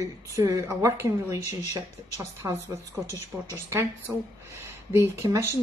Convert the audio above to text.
To a working relationship that Trust has with Scottish Borders Council. They commissioned